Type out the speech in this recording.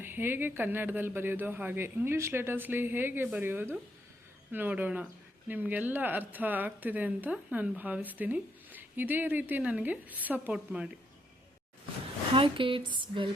ಹೇಗೆ ಕನ್ನಡದಲ್ಲಿ ಬರೆಯೋದು, ಹಾಗೆ ಇಂಗ್ಲೀಷ್ ಲೆಟರ್ಸ್ಲಿ ಹೇಗೆ ಬರೆಯೋದು ನೋಡೋಣ. ನಿಮಗೆಲ್ಲ ಅರ್ಥ ಆಗ್ತಿದೆ ಅಂತ ನಾನು ಭಾವಿಸ್ತೀನಿ. ಇದೇ ರೀತಿ ನನಗೆ ಸಪೋರ್ಟ್ ಮಾಡಿ. Hi kids, welcome.